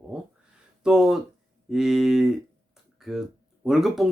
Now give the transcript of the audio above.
또 이 그 월급.